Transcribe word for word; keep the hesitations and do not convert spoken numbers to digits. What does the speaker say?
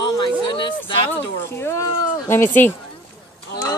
Oh my goodness, that's adorable. Let me see. Oh.